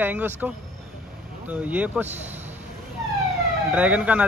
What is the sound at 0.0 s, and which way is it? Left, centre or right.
Speech, centre.